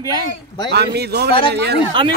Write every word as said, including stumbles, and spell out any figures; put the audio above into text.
A mí doble me dieron. A mí.